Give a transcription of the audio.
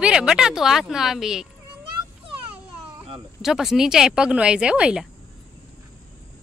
રે બટા, તું હાથ નો આંબી. જો પછી નીચે પગ નો આવી જાય હો. એલા.